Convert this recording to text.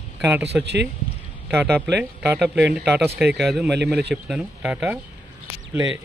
Connectors వచ్చి Tata play, Tata play అంటే Tata sky కాదు, మళ్ళీ మళ్ళీ చెప్తున్నాను, టాటా ప్లే.